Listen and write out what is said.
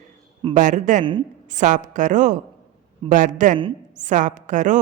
பர்தன் சாப் கரோ. பர்தன் சாப் கரோ.